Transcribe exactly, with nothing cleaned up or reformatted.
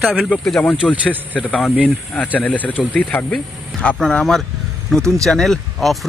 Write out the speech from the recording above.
Travel blog তো যেমন চলছে, সেটা তো আমার মেন চ্যানেলে সেটা চলতেই থাকবে। আপনারা আমার নতুন চ্যানেল অফ।